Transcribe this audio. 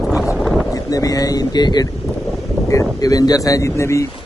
जितने भी हैं इनके एवेंजर्स हैं जितने भी।